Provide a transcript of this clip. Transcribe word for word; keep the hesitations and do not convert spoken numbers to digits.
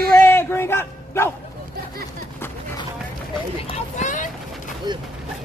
Red, green, go, go.